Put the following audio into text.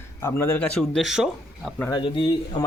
আপনাদের কাছে উদ্দেশ্য, আপনারা যদি আমার